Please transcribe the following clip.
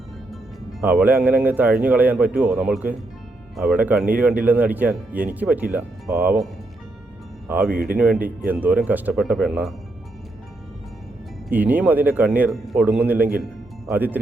അവളെ അങ്ങനെ അങ്ങ് തഴഞ്ഞു കളയാൻ പറ്റുമോ നമ്മൾക്ക്? അവളുടെ കണ്ണീര് കണ്ടില്ലെന്ന് അടിക്കാൻ എനിക്ക് പറ്റില്ല. പാവം, ആ വീടിനു വേണ്ടി എന്തോരം കഷ്ടപ്പെട്ട പെണ്ണാ. ഇനിയും അതിന്റെ കണ്ണീർ ഒടുങ്ങുന്നില്ലെങ്കിൽ അതിത്തിരി.